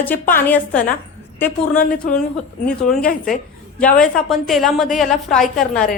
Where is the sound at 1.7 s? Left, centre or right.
Left.